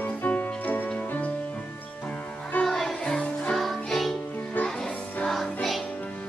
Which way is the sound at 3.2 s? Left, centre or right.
Left.